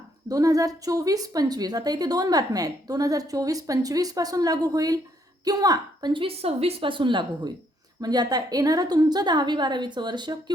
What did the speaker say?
2024-25, आता इथे दोन बातम्या आहेत, 2024-25पासून लागू होईल किंवा 25-26पासून लागू होईल. म्हणजे आता येणारं तुमचं 10वी 12वीचं वर्ष.